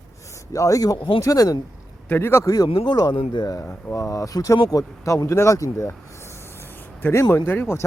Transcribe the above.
야, 여기 홍천에는 대리가 거의 없는 걸로 아는데, 와, 술 처먹고 다 운전해 갈 낀데. 대리는 뭔 대리고.